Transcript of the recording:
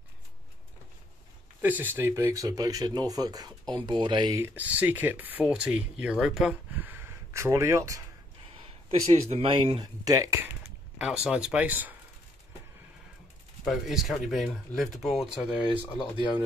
This is Steve Biggs of Boatshed Norfolk on board a Seakip 40 Europa trawler yacht. This is the main deck outside space. Boat is currently being lived aboard, so there is a lot of the owners.